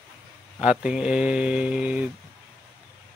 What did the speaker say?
Ating.